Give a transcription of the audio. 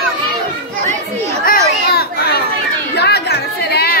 Y'all gotta sit down.